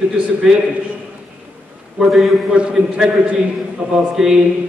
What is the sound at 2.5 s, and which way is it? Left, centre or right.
A man's voice, centre.